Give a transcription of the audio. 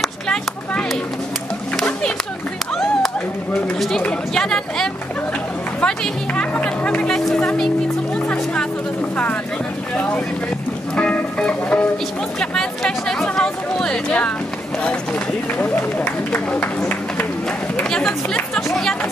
Ich gleich vorbei. Habt ihr ihn schon gesehen? Oh! Steht hier. Ja, dann wollt ihr hierher kommen, dann können wir gleich zusammen irgendwie zur Mozartstraße oder so fahren. Ich muss mal jetzt gleich schnell zu Hause holen, ja. Ja, sonst flitzt doch, ja, sonst